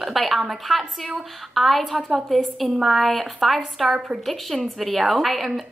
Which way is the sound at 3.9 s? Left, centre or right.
Right.